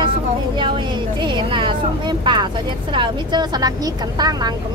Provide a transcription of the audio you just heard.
ꞌSúm video ꞌnị ꞌchí hên ꞌnạ, ꞌsúm ꞌếm pả sau ꞌdệt ꞌsứ đaư, ꞌmí ꞌchớ sau ꞌlặc ꞌnhík căn ꞌtáng lăng ꞌcọ.